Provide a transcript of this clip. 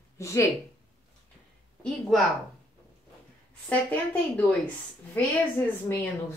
G igual 72 vezes menos